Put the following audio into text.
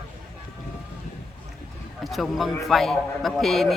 ชมบั้งไฟประเพณี